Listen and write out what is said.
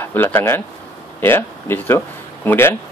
Belah tangan, ya, di situ. Kemudian.